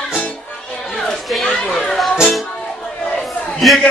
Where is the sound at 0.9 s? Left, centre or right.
Centre.